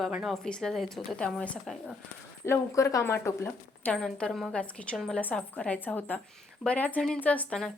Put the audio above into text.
बाबांना ऑफिसला जायचं होतं, त्यामुळे सकाळी लवकर काम आटोपलं. त्यानंतर मग आज किचन मला साफ करायचा होता. बऱ्याच जणींचं असतं ना.